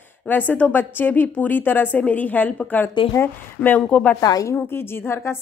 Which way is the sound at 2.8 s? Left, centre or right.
Left.